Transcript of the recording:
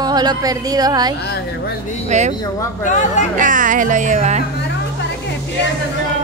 Solo perdidos ahí. Ah, se fue el niño guapo. Ah, se lo lleva.